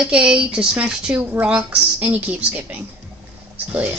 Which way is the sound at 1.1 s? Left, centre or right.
Right.